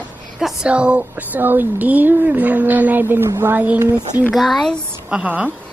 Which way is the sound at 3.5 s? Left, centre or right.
Centre.